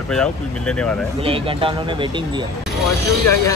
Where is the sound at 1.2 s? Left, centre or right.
Centre.